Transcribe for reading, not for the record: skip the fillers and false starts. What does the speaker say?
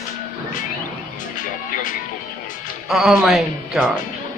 Oh my god.